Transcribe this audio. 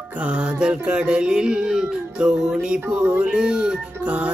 காதல் கடலில் தோணி போலே.